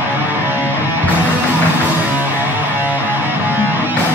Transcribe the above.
(no speech)